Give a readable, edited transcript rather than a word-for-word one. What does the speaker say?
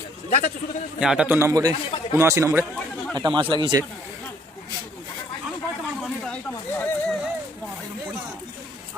এই 78 নম্বরে, 79 নম্বরে একটা মাছ লাগিয়েছে।